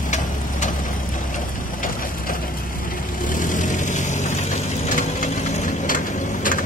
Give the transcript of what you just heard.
(no speech)